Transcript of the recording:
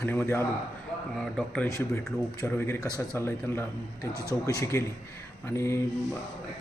ठाण्यामध्ये आलो, डॉक्टरांशी भेटलो, उपचार वगैरे कसा चालला आहे त्यांना त्यांची चौकशी केली आणि.